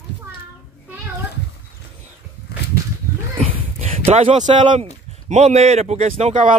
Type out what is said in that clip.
Traz uma sela maneira, porque senão o cavalo.